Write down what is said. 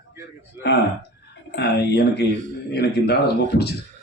எனக்கு இந்த ஆளை ரொம்ப பிடிச்சிருக்கு.